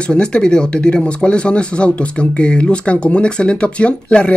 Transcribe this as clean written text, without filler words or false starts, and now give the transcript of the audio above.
En este video te diremos cuáles son esos autos que, aunque luzcan como una excelente opción, la